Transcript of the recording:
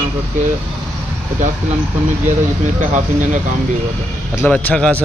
करके 50 के लमसम में किया था, जिसमें इसका हाफ इंजन का काम भी हुआ था। मतलब अच्छा खासा।